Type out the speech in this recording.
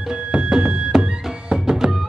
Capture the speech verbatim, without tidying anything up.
(no speech)